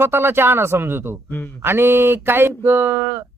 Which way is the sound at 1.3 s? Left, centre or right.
Left.